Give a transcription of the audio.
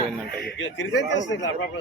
పోయిందంట ఇది. తిరిగితే తెలుస్తుంది.